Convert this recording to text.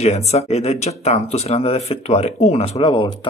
Ed è già tanto se l'andate a effettuare una sola volta.